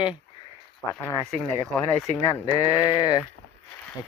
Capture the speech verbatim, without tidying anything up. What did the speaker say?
ปรารถนาสิ่งไหนก็ขอให้ได้สิ่งนั้นเด้อ.